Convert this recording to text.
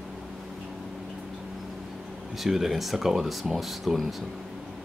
You see whether I can suck out all the small stones.